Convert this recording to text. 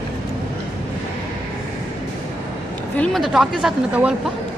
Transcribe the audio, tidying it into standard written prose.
Film talkies ಆತನ ತವಲ್ಪ.